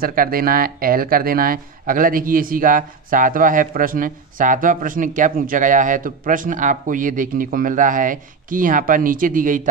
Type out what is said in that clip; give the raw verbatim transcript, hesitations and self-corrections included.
कर देना है, एल कर देना है। अगला देखिए इसी का सातवां है प्रश्न। सातवां प्रश्न क्या पूछा गया है, तो प्रश्न आपको ये देखने को मिल रहा है कि यहाँ पर नीचे दी गई।